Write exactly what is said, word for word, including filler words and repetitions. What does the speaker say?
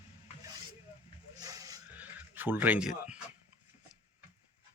Full range.